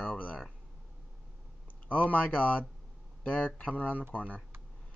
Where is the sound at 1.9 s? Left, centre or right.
Left.